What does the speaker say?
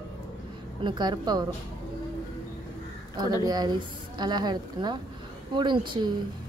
ஒன்று கருப்பாக வரும். அதோடைய அரிஸ் அழகாக எடுத்துட்டோன்னா முடிஞ்சுச்சு.